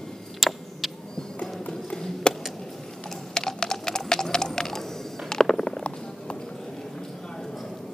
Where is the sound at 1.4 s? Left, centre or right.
Centre.